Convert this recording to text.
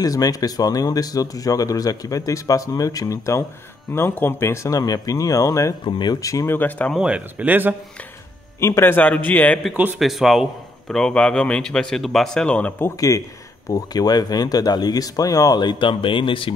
Infelizmente, pessoal, nenhum desses outros jogadores aqui vai ter espaço no meu time. Então, não compensa, na minha opinião, né, pro meu time eu gastar moedas, beleza? Empresário de épicos, pessoal, provavelmente vai ser do Barcelona. Por quê? Porque o evento é da Liga Espanhola e também nesse